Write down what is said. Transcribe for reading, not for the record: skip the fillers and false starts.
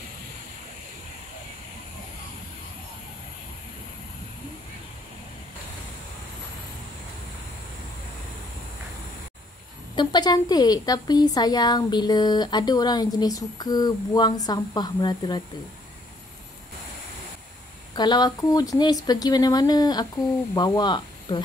Tempat cantik, tapi sayang bila ada orang yang jenis suka buang sampah merata-rata. Kalau aku jenis pergi mana-mana, aku bawa.